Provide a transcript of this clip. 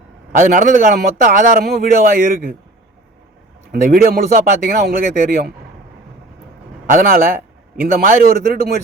அது நடந்ததுக்கான மொத்த ஆதாரமும் வீடியோவாக இருக்குது. அந்த வீடியோ முழுசாக பார்த்தீங்கன்னா உங்களுக்கே தெரியும். அதனால் இந்த மாதிரி ஒரு திருட்டு முயற்சி.